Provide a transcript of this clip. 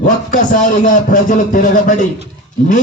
ఒక్కసారిగా ప్రజలు తిరగబడి మీ